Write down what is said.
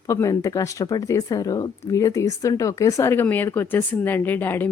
పాపం ఎంత కష్టపడి తీశారో. వీడియో తీస్తుంటే ఒకేసారిగా మీదకి వచ్చేసిందండి డాడీ.